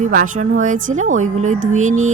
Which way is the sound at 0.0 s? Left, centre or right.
Right.